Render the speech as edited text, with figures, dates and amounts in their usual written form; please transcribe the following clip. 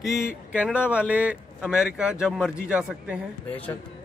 कि कनाडा वाले अमेरिका जब मर्जी जा सकते हैं। बेशक।